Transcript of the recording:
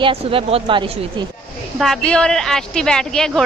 आज सुबह बहुत बारिश हुई थी। भाभी और आष्टी बैठ गए।